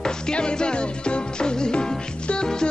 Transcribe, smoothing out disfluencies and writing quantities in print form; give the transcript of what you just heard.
Every time.